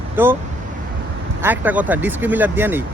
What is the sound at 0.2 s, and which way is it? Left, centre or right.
Speech, centre.